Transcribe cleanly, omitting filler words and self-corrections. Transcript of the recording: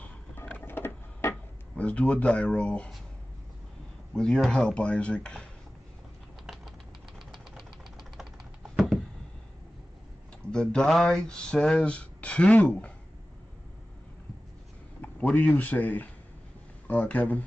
Let's do a die roll. With your help, Isaac. The die says 2. What do you say, Kevin?